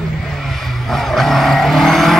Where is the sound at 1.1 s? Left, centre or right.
Centre.